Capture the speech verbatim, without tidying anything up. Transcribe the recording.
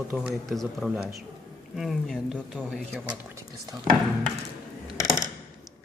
Того, як ти заправляєш? Ні, до того, як я ватку тільки ставлю.